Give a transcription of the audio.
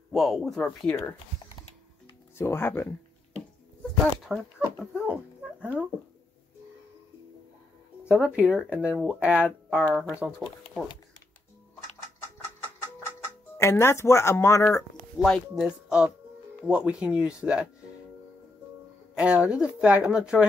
Whoa, with a repeater. See what will happen. Splash time. No. Set repeater, and then we'll add our redstone torch. And that's what a monitor likeness of what we can use for that. And due to the fact I'm not sure.